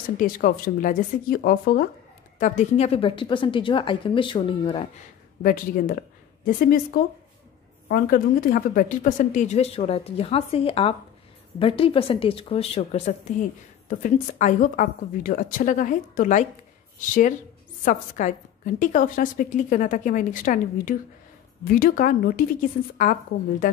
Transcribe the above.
Percentage का option मिला। जैसे कि ऑफ होगा तो आप देखेंगे यहाँ पे बैटरी परसेंटेज जो है आइकन में शो नहीं हो रहा है बैटरी के अंदर। जैसे मैं इसको ऑन कर दूंगी तो यहाँ पे बैटरी परसेंटेज जो है शो हो रहा है। तो यहाँ से ही आप बैटरी परसेंटेज को शो कर सकते हैं। तो friends, I hope आपको वीडियो अच्छा लगा है। तो like, share, subscribe, घंटी का ऑप्शन उस पर क्लिक करना ताकि हमारे नेक्स्ट आने वीडियो का नोटिफिकेशंस आपको मिलता रहे।